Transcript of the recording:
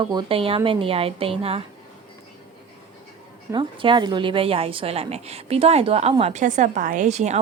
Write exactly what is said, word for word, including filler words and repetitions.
ကိုတိမ်ရမယ့်နေရာတွေတိမ်ထားနော်ချက်ကဒီလိုလေးပဲယာယီဆွဲလိုက်မယ်ပြီးတော့ရင်သူကအောက်မှာဖြတ်စက်ပါတယ်ရင်အောက်။